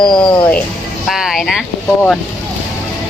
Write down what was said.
ยไปนะทุกคน